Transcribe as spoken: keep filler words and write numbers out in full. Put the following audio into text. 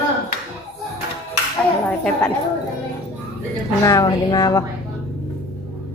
ไปลอยไปปั่น มาบ่สิมาบ่